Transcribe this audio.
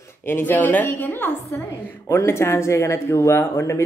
ඒ නිසා ඔන්න මිලදීගෙන ලස්සන වෙන්න. ඔන්න chance එක ගැනත් කිව්වා. ඔන්න.